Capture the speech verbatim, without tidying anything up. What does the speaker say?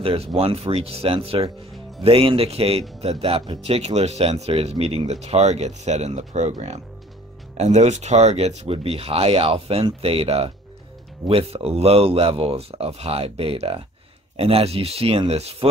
There's one for each sensor. They indicate that that particular sensor is meeting the target set in the program. And those targets would be high alpha and theta with low levels of high beta. And as you see in this footage,